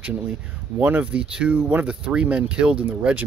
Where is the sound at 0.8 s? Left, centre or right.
Right.